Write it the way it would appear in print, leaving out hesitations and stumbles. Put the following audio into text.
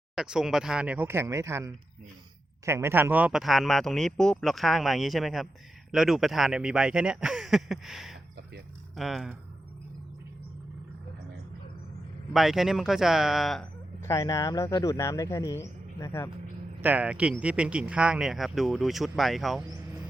จากทรงประธานเนี่ยเขาแข่งไม่ทัน นี่ แข่งไม่ทันเพราะว่าประธานมาตรงนี้ปุ๊บเราข้างมาอย่างนี้ใช่ไหมครับ แล้วดูประธานเนี่ยมีใบแค่เนี้ย ตะเปียก อ่า ทำไม ใบแค่นี้มันก็จะคายน้ำแล้วก็ดูดน้ำได้แค่นี้นะครับ แต่กิ่งที่เป็นกิ่งข้างเนี่ยครับดูชุดใบเขา